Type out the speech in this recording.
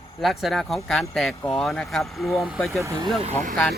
ลักษณะของการแตกกอนะครับ รวมไปจนถึงเรื่องของการ